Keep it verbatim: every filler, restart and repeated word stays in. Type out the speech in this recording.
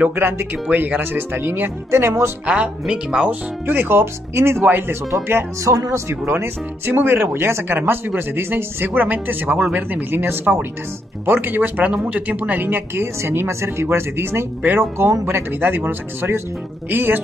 Lo grande que puede llegar a ser esta línea. Tenemos a Mickey Mouse, Judy Hopps y Ned Wild de Zootopia, son unos figurones. Si Movie Revo llega a sacar más figuras de Disney, seguramente se va a volver de mis líneas favoritas, porque llevo esperando mucho tiempo una línea que se anima a hacer figuras de Disney, pero con buena calidad y buenos accesorios, y esto